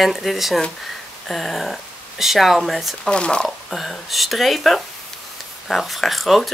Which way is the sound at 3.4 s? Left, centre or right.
Centre.